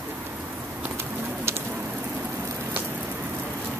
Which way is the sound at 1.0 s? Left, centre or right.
Right.